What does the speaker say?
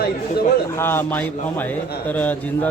हा माही फॉर्म आहे. तर झिंजा.